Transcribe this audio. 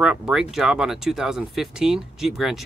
Front brake job on a 2015 Jeep Grand